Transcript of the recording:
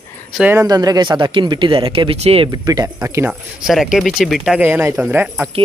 So ಏನಂತಂದರೆ guys, ಅದು ಅಕ್ಕಿನ ಬಿಟ್ಟಿದೆ, ರೆಕ್ಕೆ ಬಿಚ್ಚಿ ಬಿಟ್ಬಿಟ್ಟೆ ಅಕ್ಕಿನ. ಸೊ ರೆಕ್ಕೆ ಬಿಚ್ಚಿ ಬಿಟ್ಟಾಗ ಏನಾಯ್ತು ಅಂದರೆ ಅಕ್ಕಿ.